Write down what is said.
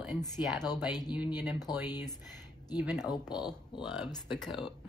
In Seattle by union employees. Even Opal loves the coat.